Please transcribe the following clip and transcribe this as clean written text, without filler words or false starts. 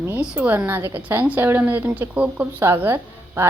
मी सुवर्णा, एका छानशा व्हिडिओमध्ये तुमचे खूप खूप स्वागत.